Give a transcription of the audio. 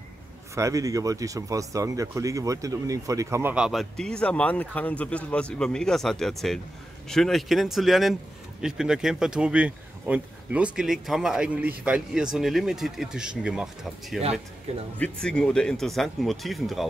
Freiwilliger wollte ich schon fast sagen. Der Kollege wollte nicht unbedingt vor die Kamera, aber dieser Mann kann uns ein bisschen was über Megasat erzählen. Schön, euch kennenzulernen. Ich bin der Camper Tobi und losgelegt haben wir eigentlich, weil ihr so eine Limited Edition gemacht habt hier mit witzigen oder interessanten Motiven drauf.